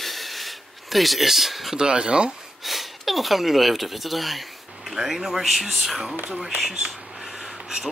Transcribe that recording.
Deze is gedraaid en al. En dan gaan we nu nog even de witte draaien. Kleine wasjes, grote wasjes.